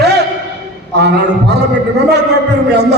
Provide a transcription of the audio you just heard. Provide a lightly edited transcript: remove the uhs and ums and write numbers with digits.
ఆనాడు parliament member పంపారు మీ అందరూ.